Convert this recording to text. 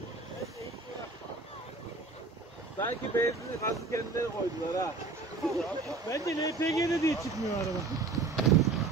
Sanki benzini gazı kendileri koydular ha. Bence LPG'de diye çıkmıyor araba.